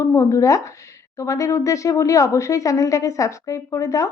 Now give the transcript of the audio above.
বন্ধুরা, তোমাদের উদ্দেশ্যে বলি, অবশ্যই চ্যানেলটাকে সাবস্ক্রাইব করে দাও।